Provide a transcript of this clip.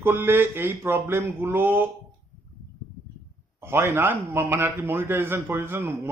করলে এই প্রবলেমগুলো হয় না, মানে আর কি মনিটাইজেশন ফনিটাইজেশন।